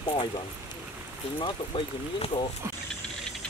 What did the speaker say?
ប៉យបងចេញមកទោះបីជាមានក៏។